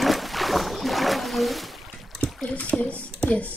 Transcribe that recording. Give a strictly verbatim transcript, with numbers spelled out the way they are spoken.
No, another. Yes, yes, yes.